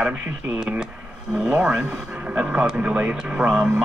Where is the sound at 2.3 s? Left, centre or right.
Centre.